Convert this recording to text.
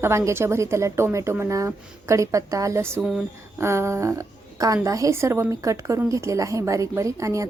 वांग्याच्या भरिताला टोमॅटो म्हणा, कढीपत्ता, लसूण, कांदा हे सर्व मी कट करून घेतलेलं आहे बारीक बारीक. आणि